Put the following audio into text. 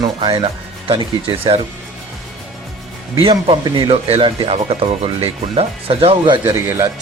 ఆయన తనిఖీ చేశారు. బియ్యం పంపిణీలో ఎలాంటి అవకతవకలు లేకుండా సజావుగా జరిగేలా.